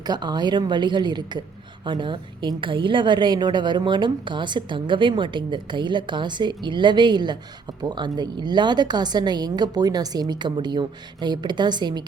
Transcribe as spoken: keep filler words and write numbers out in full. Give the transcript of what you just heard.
ஆயிரம் வழிகள் இருக்குது. ஆனால் என் கையில் வர்ற என்னோடய வருமானம் காசு தங்கவே மாட்டேங்குது. கையில் காசு இல்லவே இல்லை. அப்போது அந்த இல்லாத காசை நான் எங்கே போய் நான் சேமிக்க முடியும்? நான் எப்படி தான் சேமிக்க?